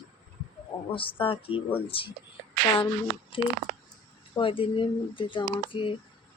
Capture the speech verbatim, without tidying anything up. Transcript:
অবস্থা কী বলছি। তার মধ্যে কয়দিনের মধ্যে তো আমাকে।